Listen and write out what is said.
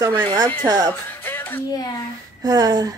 On my laptop. Yeah.